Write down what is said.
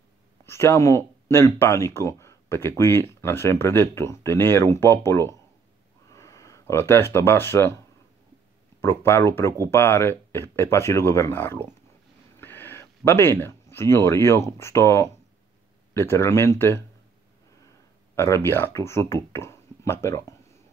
Siamo nel panico, perché qui l'hanno sempre detto, tenere un popolo alla testa bassa, farlo preoccupare, è facile governarlo. Va bene, signori, io sto letteralmente arrabbiato su tutto, ma però.